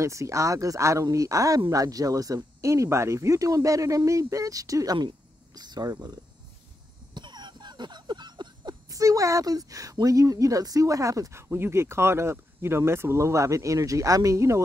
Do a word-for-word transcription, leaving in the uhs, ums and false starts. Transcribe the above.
Balenciagas. I don't need, I'm not jealous of anybody. If you're doing better than me, bitch, do, I mean, sorry about that. See what happens when you, you know, see what happens when you get caught up, you know, messing with low vibe and energy. I mean, you know,